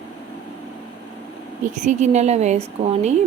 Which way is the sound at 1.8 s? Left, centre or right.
Right.